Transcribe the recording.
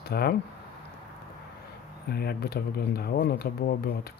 Jakby to wyglądało, no to byłoby od